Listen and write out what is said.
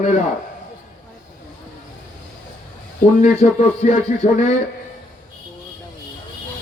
1986 সনে।